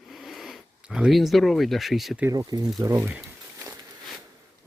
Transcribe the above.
Але він здоровий, до 60 років він здоровий.